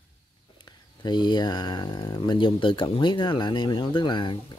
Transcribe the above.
Thì mình dùng từ cận huyết đó là anh em hiểu không? Tức là.